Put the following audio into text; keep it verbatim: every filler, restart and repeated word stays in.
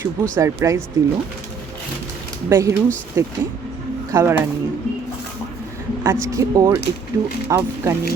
শুভ surprise দিল বেহরুজ থেকে খাবার আনিয়ে। আজকে ওর একটু আফগানি।